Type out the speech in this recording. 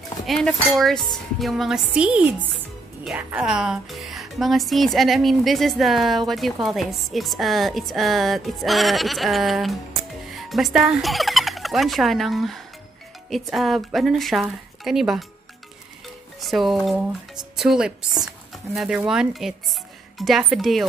And of course, yung mga seeds. Yeah. Mga seeds. And I mean, this is the, what do you call this? It's a, basta, kuan siya ng, it's a, ano na siya? Kani ba? So, tulips. Another one, it's daffodil.